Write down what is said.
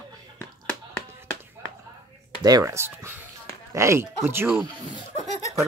They rest. Hey, would you put